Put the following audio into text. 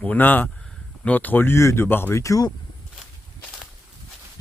On a notre lieu de barbecue.